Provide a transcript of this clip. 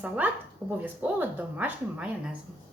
Салат обов'язково домашнім майонезом.